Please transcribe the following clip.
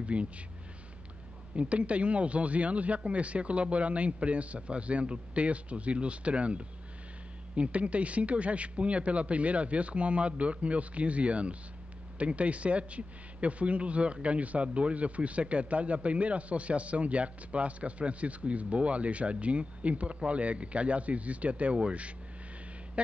XX. Em 31, aos 11 anos, já comecei a colaborar na imprensa, fazendo textos, ilustrando. Em 35 eu já expunha pela primeira vez como amador com meus 15 anos. Em 37 eu fui um dos organizadores, eu fui secretário da primeira Associação de Artes Plásticas Francisco Lisboa, Aleijadinho, em Porto Alegre, que aliás existe até hoje. É